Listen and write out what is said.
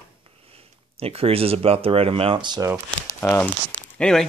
It cruises about the right amount. So anyway,